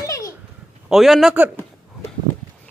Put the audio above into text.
ओ यार ना कर।